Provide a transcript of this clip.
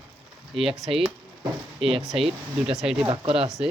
এই এক সাইড, এই এক সাইড, দুইটা সাইডে ভাগ করা আছে।